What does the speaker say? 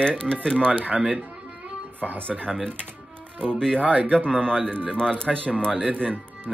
مثل مال الحمل، فحص الحمل، وبهاي قطنه مال خشم مال اذن.